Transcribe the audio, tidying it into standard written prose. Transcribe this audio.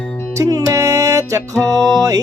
ถึงแม้จะคอย